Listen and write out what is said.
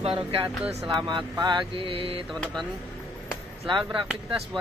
Wabarakatuh. Selamat pagi teman-teman. Selamat beraktivitas buat.